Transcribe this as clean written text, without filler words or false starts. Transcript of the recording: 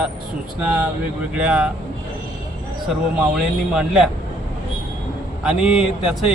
सूचना वेगवेगळ्या सर्व मावळ्यांनी मांडल्या आणि त्याचं.